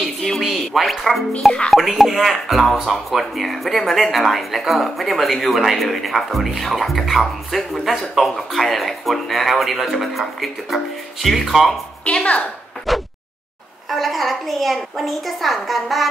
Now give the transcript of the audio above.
ทีวีไว้ครับ นี่ค่ะ วันนี้นะฮะเราสองคนเนี่ยไม่ได้มาเล่นอะไร และก็ไม่ได้มารีวิวอะไรเลยนะครับ แต่วันนี้เราอยากจะทำซึ่งมันน่าจะตรงกับใครหลาย ๆ คนนะฮะวันนี้เราจะมาทำคลิปเกี่ยวกับชีวิตของ เกมเมอร์ เอาละค่ะนักเรียน วันนี้จะสั่งการบ้าน